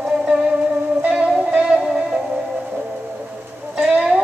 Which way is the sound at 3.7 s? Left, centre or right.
Right.